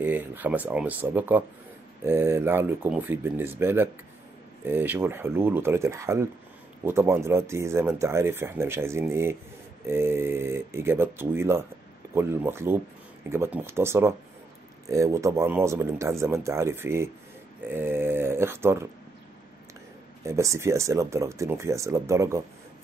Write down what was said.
إيه ال5 أعوام السابقة. لعله يكون مفيد بالنسبة لك. شوفوا الحلول وطريقة الحل. وطبعا دلوقتي زي ما انت عارف إحنا مش عايزين إيه إجابات طويلة، كل المطلوب إجابات مختصرة. وطبعا معظم الامتحان زي ما انت عارف إيه اختر، بس في أسئلة بدرجتين وفي أسئلة بدرجة.